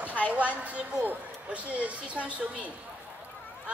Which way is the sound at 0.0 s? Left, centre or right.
Right.